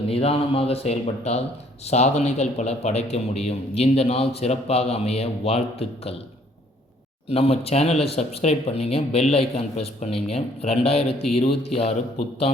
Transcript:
நிதானமாக செயல்பட்டால் சாதனைகள் பல படைக்க முடியும். இந்த நாள் சிறப்பாக அமைய வாழ்த்துக்கள். நம்ம சேனலை சப்ஸ்கிரைப் பண்ணிங்க, bell icon press பண்ணிங்க. 2026 புத்தாண்டு.